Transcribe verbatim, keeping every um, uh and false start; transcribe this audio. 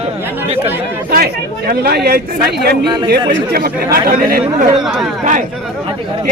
काय यांना यायचं नाही. यांनी हे बळीचे बकरे पाठवलेले आहेत. काय?